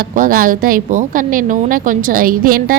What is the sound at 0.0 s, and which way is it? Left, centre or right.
A woman's voice, right.